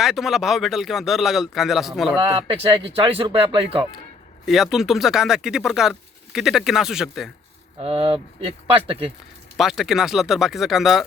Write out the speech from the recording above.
काय तुम्हाला भाव भेटेल किंवा दर लागेल कांद्याला असं तुम्हाला वाटतं? मला अपेक्षा आहे की 40 रुपये आपला विकाव. यातून तुमचा कांदा किती टक्के नासू शकते? एक 5%. 5% नासला तर बाकीचा कांदा.